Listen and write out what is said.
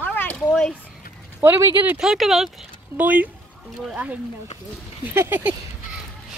All right, boys. What are we going to talk about, boys? Boy, I have no clue.